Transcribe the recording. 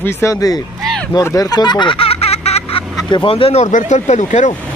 Fuiste donde Norberto el Bobo. Que fue donde Norberto el peluquero.